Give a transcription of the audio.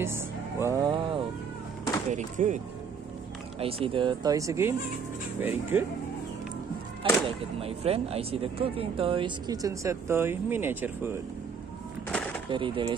Wow, very good. I see the toys again. Very good. I like it, my friend. I see the cooking toys, kitchen set toy, miniature food. Very delicious.